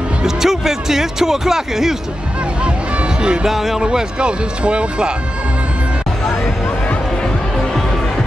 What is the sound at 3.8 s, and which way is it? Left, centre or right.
Speech, right.